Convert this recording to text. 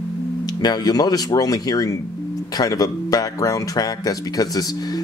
Now you'll notice we're only hearing kind of a background track. That's because this